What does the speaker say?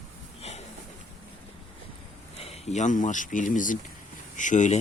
Yan marşpiyelimizin şöyle.